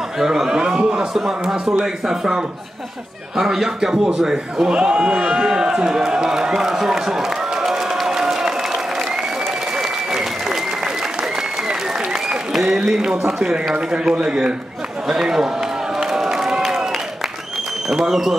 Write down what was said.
Överallt. Men den hårdaste mannen, han står längst här fram. Han har jacka på sig och bara röjer hela tiden. Bara så. Det är linne och tatueringar, ni kan gå och lägga er. Men en gång. Jag bara gått och